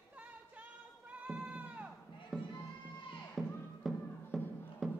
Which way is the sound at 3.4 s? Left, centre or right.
Centre.